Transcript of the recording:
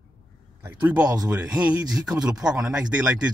Like 3 balls over there. He comes to the park on a nice day like this.